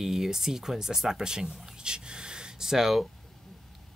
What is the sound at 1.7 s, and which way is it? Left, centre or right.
Speech, centre.